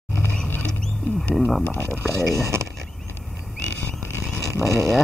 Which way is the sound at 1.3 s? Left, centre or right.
Centre.